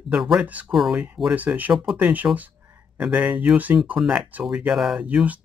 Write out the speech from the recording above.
The red squirrely, what is it? Show potentials, and then using connect. So we gotta use